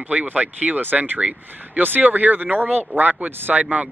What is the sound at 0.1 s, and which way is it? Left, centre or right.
Speech, right.